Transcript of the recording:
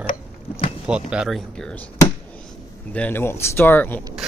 Pull out the battery, who cares? Then it won't start, won't.